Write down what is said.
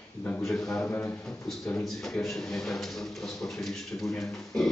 Na górze Karmel pustelnicy w pierwszych wiekach rozpoczęli szczególnie.